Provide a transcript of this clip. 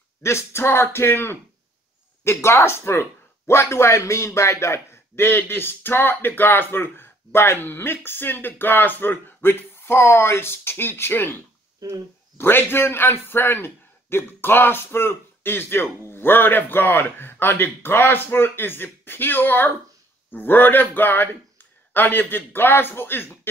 distorting the gospel. What do I mean by that? They distort the gospel by mixing the gospel with false teaching. Brethren and friends, the gospel is the word of God, and the gospel is the pure word of God. And if the gospel is